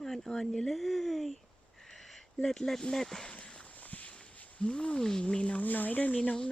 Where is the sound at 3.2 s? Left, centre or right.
Left.